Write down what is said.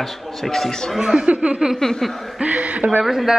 Sexys. Os voy a presentar.